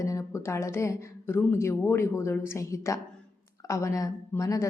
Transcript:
ನೆನಪು ತಾಳದೆ ರೂಮಿಗೆ ಓಡಿ ಹೋದಳು ಸಂಹಿತಾ. ಅವನ ಮನದ.